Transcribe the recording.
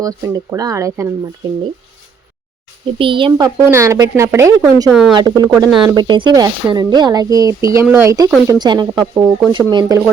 దోశ పిండికి కూడా ఆడేసాను అనమాట పిండి. ఈ బియ్యం పప్పు నానబెట్టినప్పుడే కొంచెం అటుకులు కూడా నానబెట్టేసి వేస్తున్నానండి. అలాగే బియ్యంలో అయితే కొంచెం శనగపప్పు, కొంచెం మెంతులు కూడా.